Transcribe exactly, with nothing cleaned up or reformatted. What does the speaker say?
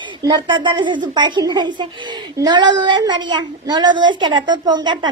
No trátales en su página, dice. No lo dudes, María, no lo dudes que al rato ponga también.